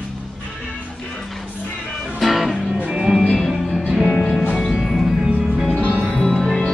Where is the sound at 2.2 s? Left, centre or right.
Centre.